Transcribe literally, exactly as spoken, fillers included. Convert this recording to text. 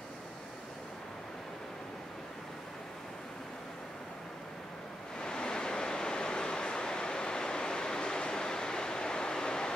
(no speech)